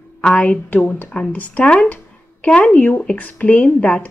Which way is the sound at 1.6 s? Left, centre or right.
Centre.